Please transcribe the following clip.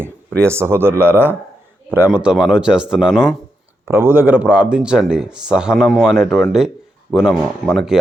ప్రియ సహోదరులారా, ప్రేమతో మనవి చేస్తున్నాను, ప్రభు దగ్గర ప్రార్థించండి. సహనము అనేటువంటి గుణము మనకి.